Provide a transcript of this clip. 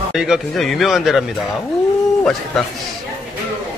여기가 굉장히 유명한 데랍니다. 오, 맛있겠다.